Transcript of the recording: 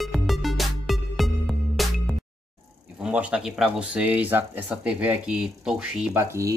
E vou mostrar aqui pra vocês essa TV aqui, Toshiba aqui.